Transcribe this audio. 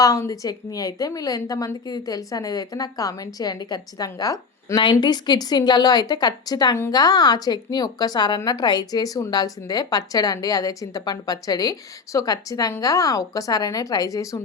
బాగుంది చట్నీ అయితే. మీలో ఎంతమందికి ఇది తెలుసు అనేది అయితే నాకు కామెంట్ చేయండి ఖచ్చితంగా. 90s kids ఇండ్లలో అయితే ఖచ్చితంగా ఆ చట్నీ ఒక్కసారన్నా ట్రై చేసి ఉండాల్సిందే. పచ్చడి అండి, అదే చింతపండు పచ్చడి. సో ఖచ్చితంగా ఒక్కసారైనా ట్రై చేసి.